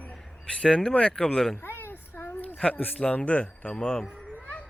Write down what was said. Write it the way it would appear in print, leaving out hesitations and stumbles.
Pislendi mi ayakkabıların? Hayır, ıslandı. Ha, ıslandı. Tamam.